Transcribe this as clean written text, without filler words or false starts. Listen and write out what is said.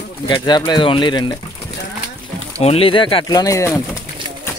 గట్టి చేపలు ఇది ఓన్లీ రెండే, ఓన్లీ ఇదే కట్టలోనే ఇదేనంట.